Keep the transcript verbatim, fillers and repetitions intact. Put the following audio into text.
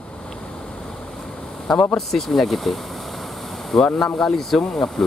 Tambah persis penyakitnya. dua puluh enam kali zoom ngeblur.